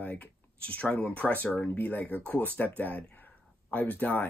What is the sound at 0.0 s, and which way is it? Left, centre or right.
Speech, left.